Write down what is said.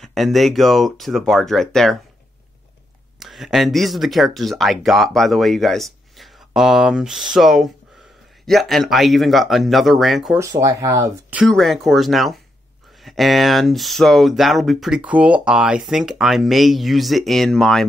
And they go to the barge right there. And these are the characters I got, by the way, you guys. So, yeah, and I even got another Rancor, so I have two Rancors now. And so that'll be pretty cool. I think I may use it in my